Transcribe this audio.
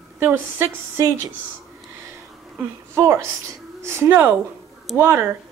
There were 6 stages: forest, snow, water,